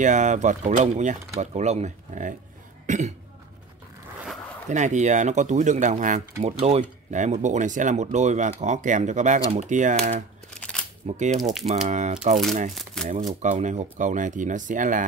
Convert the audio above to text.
Vợt cầu lông cũng nhá, vợt cầu lông này. Đấy. Cái này thì nó có túi đựng đàng hoàng, một đôi. Đấy, một bộ này sẽ là một đôi và có kèm cho các bác là một cái hộp mà cầu như này. Đấy, một hộp cầu này, hộp cầu này thì nó sẽ là.